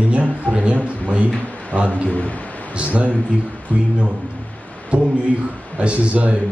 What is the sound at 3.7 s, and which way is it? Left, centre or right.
Speech, left.